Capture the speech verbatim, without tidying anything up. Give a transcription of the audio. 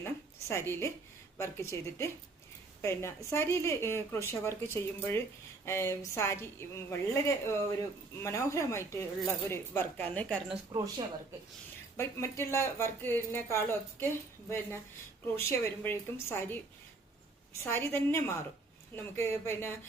സാരിയിൽ വർക്ക് ചെയ്തിട്ട് പിന്നെ സാരിയിൽ ക്രോഷ്യ വർക്ക് ചെയ്യുമ്പോൾ സാരി വളരെ ഒരു മനോഹരമായിട്ടുള്ള ഒരു വർക്കാണ്. കാരണം ക്രോഷ്യ വർക്ക് മറ്റുള്ള വർക്കിനേക്കാളും ഒക്കെ പിന്നെ ക്രോഷ്യ വരുമ്പോഴേക്കും സാരി സാരി തന്നെ മാറും. നമുക്ക് പിന്നെ.